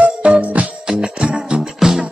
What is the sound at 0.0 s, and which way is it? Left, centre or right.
Music, right.